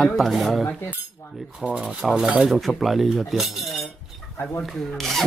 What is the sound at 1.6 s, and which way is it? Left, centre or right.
Speech, centre.